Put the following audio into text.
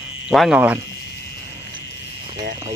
Quá ngon lành.